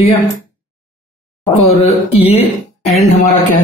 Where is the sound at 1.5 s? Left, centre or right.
Left.